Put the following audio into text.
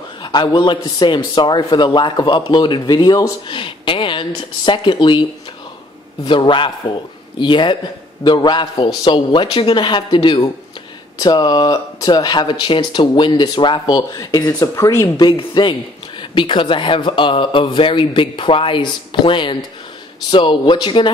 I would like to say I'm sorry for the lack of uploaded videos. And secondly, the raffle. Yep, the raffle. So what you're going to have to do to have a chance to win this raffle is it's a pretty big thing because I have a very big prize planned. So what you're going to